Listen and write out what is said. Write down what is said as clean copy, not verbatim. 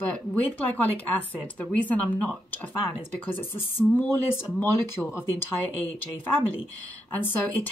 But with glycolic acid, the reason I'm not a fan is because it's the smallest molecule of the entire AHA family. And so it